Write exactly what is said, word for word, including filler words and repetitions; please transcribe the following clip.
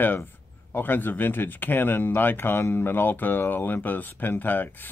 Have all kinds of vintage Canon, Nikon, Minolta, Olympus, Pentax.